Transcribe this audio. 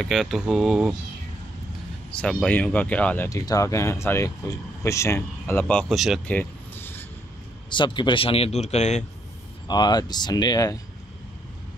तो सब भाइयों का क्या हाल है? ठीक ठाक हैं सारे, खुश हैं? अल्लाह पाक खुश रखे, सबकी परेशानियाँ दूर करे। आज संडे है।